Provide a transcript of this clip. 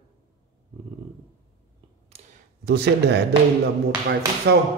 Tôi sẽ để đây là một vài phút sau.